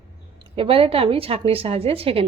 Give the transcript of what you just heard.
এবার এটা আমি ছাঁকনির সাহায্যে ছেঁকে।